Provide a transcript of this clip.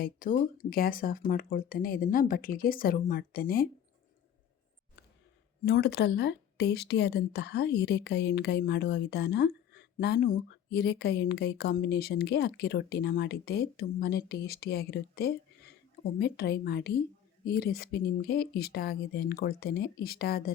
ಆಯಿತು. Gas off ಮಾಡ್ಕೊಳ್ತೇನೆ. ಇದನ್ನು ಬಟ್ಲಿಗೆ serve ಮಾಡ್ತೇನೆ. ನೋಡಿದ್ರಲ್ಲ ಟೇಸ್ಟಿಯಾದಂತಹ ಹೀರೆಕಾಯಿ ಎಣ್ಗಾಯಿ ಮಾಡುವ ವಿಧಾನ. ನಾನು ಹೀರೆಕಾಯಿ ಎಣ್ಗಾಯಿ ಕಾಂಬಿನೇಷನ್ಗೆ ಅಕ್ಕಿ ರೊಟ್ಟಿನ ಮಾಡಿದ್ದೆ. ತುಂಬಾ ಟೇಸ್ಟಿಯಾಗಿರುತ್ತೆ, ಒಮ್ಮೆ ಟ್ರೈ ಮಾಡಿ. ಈ ರೆಸಿಪಿ ನಿಮಗೆ ಇಷ್ಟ ಆಗಿದೆ ಅಂದ್ಕೊಳ್ತೇನೆ. ಇಷ್ಟ ಆದಲ್ಲಿ.